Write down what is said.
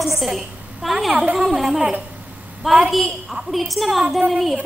ఆలోచిస్తుంది. కానీ అబ్రహాము నమ్మాడు. వారికి అప్పుడు ఇచ్చిన వాగ్దానాన్ని.